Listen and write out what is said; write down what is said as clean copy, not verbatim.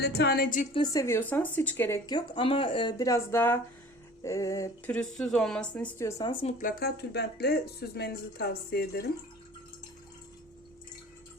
Böyle tanecikli seviyorsanız hiç gerek yok ama biraz daha pürüzsüz olmasını istiyorsanız mutlaka tülbentle süzmenizi tavsiye ederim.